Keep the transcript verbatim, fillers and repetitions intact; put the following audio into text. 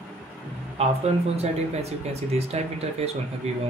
After on phone setting, friends, you can see this type interface on Vivo.